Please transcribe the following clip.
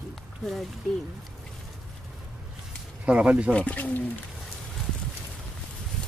ঘোড়ার ডিম। সরা ফালি সরা।